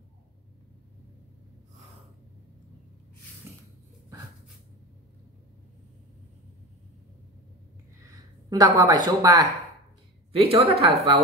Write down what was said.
Chúng ta qua bài số 3. Viết số thích hợp vào.